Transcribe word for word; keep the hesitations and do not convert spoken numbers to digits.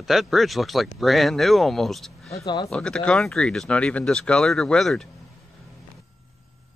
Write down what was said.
That bridge looks like brand new almost. That's awesome. Look at the concrete. It's not even discolored or weathered.